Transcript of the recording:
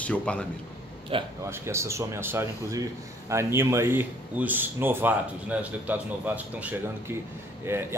Seu parlamento. Eu acho que essa sua mensagem, inclusive, anima aí os novatos, né, os deputados novatos que estão chegando, que